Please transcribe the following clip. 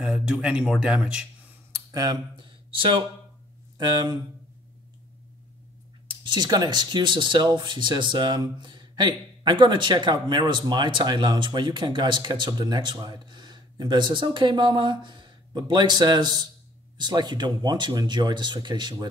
do any more damage. So she's going to excuse herself. She says, hey, I'm going to check out Mera's Mai Tai Lounge where you can guys catch up the next ride. And Ben says, okay, Mama. But Blake says, it's like you don't want to enjoy this vacation with